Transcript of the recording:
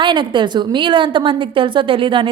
ఆయనకు తెలుసు. మీలో ఎంతమందికి తెలుసో తెలీదు అనేది.